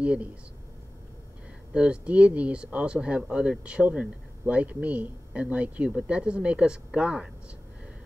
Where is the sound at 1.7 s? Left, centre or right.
Centre.